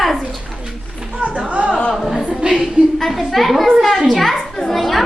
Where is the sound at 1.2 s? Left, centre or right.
Right.